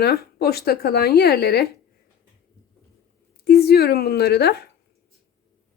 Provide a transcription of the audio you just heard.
Boşta kalan yerlere diziyorum bunları da.